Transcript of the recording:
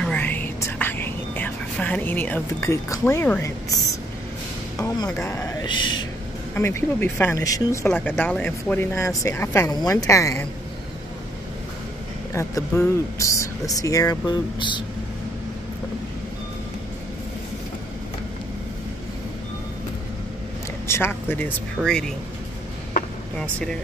All right, I ain't ever find any of the good clearance. Oh my gosh. I mean, people be finding shoes for like $1.49. I found them one time. Got the boots, the Sierra boots. That chocolate is pretty. Y'all see that?